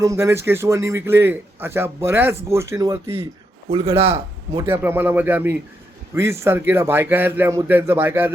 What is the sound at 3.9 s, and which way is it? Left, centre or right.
Speech, right.